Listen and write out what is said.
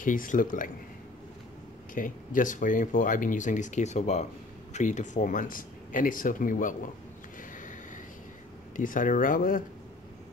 Case look like. Okay, just for your info, I've been using this case for about 3 to 4 months and it served me well. These are the rubber.